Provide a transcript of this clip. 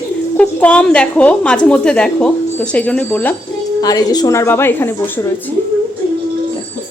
খুব কম দেখো, মাঝে মধ্যে দেখো, তো সেই জন্যই বললাম। আর এই যে সোনার বাবা এখানে বসে রয়েছে, দেখো।